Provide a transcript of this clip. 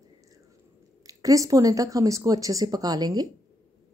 Crisp होने तक हम इसको अच्छे से पका लेंगे।